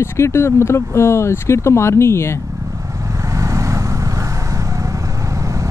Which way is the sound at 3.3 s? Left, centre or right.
Right.